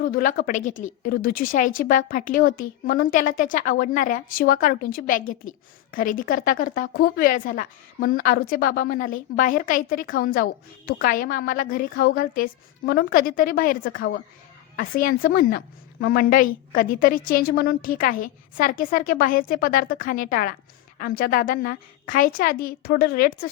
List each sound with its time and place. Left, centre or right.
0.0 s a woman's voice: left